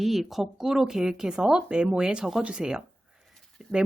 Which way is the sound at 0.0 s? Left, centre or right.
Centre.